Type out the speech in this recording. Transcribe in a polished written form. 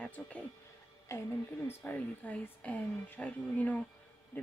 That's okay. And I'm here to inspire you guys and try to, you know,